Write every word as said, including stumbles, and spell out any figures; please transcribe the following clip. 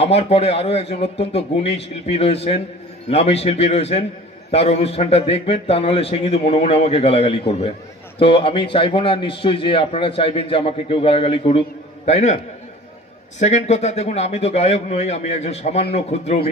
আমার পরে আরো একজন অত্যন্ত গুণী শিল্পী রয়েছেন, নামী শিল্পী রয়েছেন, তার অনুষ্ঠানটা দেখবেন, তা নাহলে সে কিন্তু মনে মনে আমাকে গালাগালি করবে। তো আমি চাইবো না নিশ্চয়ই যে আপনারা চাইবেন যে আমাকে কেউ গালাগালি করুক, তাই না? সেকেন্ড কথা, দেখুন আমি তো গায়ক নই, আমি একজন সামান্য ক্ষুদ্র।